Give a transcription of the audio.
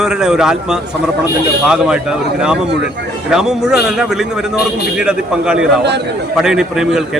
അവരുടെ ഒരു ആത്മസമർപ്പണത്തിന്റെ ഭാഗമായിട്ട് ഒരു ഗ്രാമം മുഴുവനല്ല, വെളിയിൽ നിന്ന് വരുന്നവർക്കും പിന്നീട് അതിൽ പങ്കാളികളാവാം. പടയണി പ്രേമികൾക്ക്.